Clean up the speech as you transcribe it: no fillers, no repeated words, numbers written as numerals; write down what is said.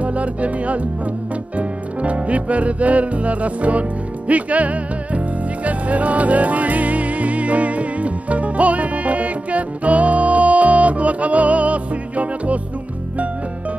Regalarte mi alma y perder la razón. ¿Y qué será de mí? Hoy que todo acabó, si yo me acostumbré.